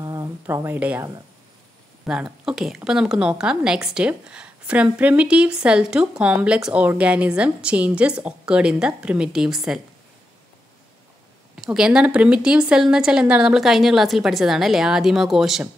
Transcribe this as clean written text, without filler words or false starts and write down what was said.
Provide ചെയ്യാവുന്നതാണ്. Okay, അപ്പോൾ നമുക്ക് നോക്കാം. Next, from primitive cell to complex organism changes occurred in the primitive cell. Okay, എന്താണ് primitive cell എന്ന് വെച്ചാൽ എന്താണ്? നമ്മൾ കഴിഞ്ഞ ക്ലാസ്സിൽ പഠിച്ചതാണ് അല്ലേ, ആദിമകോശം.